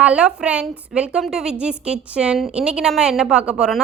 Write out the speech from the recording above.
Hello friends, welcome to Viji's kitchen. இன்றைக்கி நம்ம என்ன பார்க்க போகிறோன்னா,